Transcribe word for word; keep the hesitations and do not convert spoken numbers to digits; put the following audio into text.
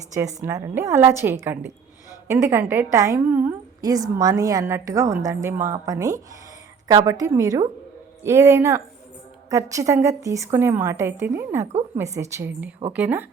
చేస్తున్నారండి. అలా చేయకండి, ఎందుకంటే time is money అన్నట్టుగా ఉందండి మా పని. కాబట్టి మీరు ఏదైనా ఖచ్చితంగా తీసుకునే మాట అయితేనే నాకు మెసేజ్ చేయండి, ఓకేనా?